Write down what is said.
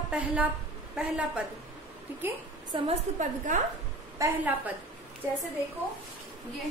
पहला पद, ठीक है, समस्त पद का पहला पद। जैसे देखो ये।